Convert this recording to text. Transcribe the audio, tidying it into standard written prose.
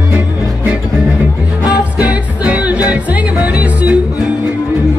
Off skirt soldier singing Birdie Sue.